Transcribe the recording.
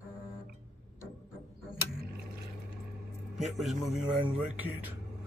Yep, it's moving around very cute.